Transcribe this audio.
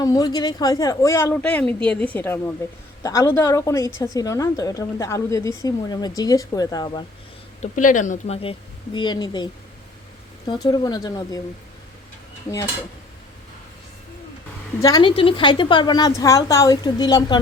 মুরগির খাওয়াইছি, আর ওই আলুটাই আমি দিয়ে দিছি এটার মধ্যে। তো আলু দেওয়ারও কোনো ইচ্ছা ছিল না, তো এটার মধ্যে আলু দিয়ে দিছি। মুরগি আমরা জিজ্ঞেস করে তাও আবার। তো প্লেট আনো, তোমাকে বিরিয়ানি দেই, তোমার ছোটো বোনের জন্য দিয়ে নিয়ে আসো। জানি তুমি খাইতে পারবে না ঝাল, তাও একটু দিলাম, কারণ।